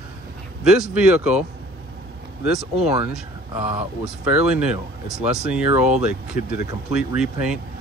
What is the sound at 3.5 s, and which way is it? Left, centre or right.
Speech, right.